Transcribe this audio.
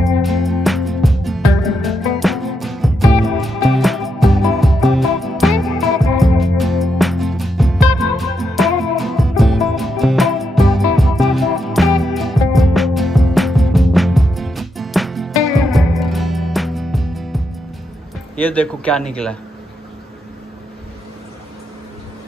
ये देखो क्या निकला।